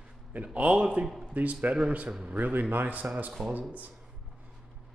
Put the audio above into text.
And all of these bedrooms have really nice size closets.